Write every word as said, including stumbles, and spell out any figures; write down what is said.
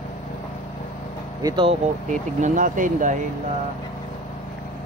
Ito, titignan natin dahil uh,